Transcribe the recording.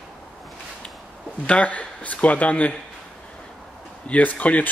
Dach składany jest